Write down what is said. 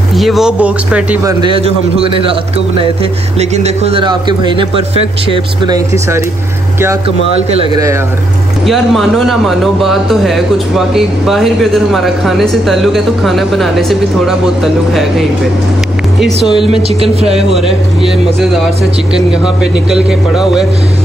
ये वो box patty बन रहे हैं जो हम लोगों ने रात को बनाए थे, लेकिन देखो ज़रा आपके भाई ने परफेक्ट शेप्स बनाई थी सारी, क्या कमाल के लग रहा है यार। यार मानो ना मानो बात तो है कुछ, बाकी बाहर भी अगर हमारा खाने से ताल्लुक़ है तो खाना बनाने से भी थोड़ा बहुत ताल्लुक़ है कहीं पे। इस ऑयल में चिकन फ्राई हो रहा है, ये मज़ेदार सा चिकन यहाँ पे निकल के पड़ा हुआ है।